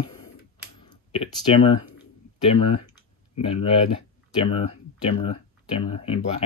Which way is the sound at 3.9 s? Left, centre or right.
Centre.